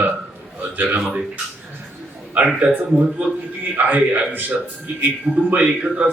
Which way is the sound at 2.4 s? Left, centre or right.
Right.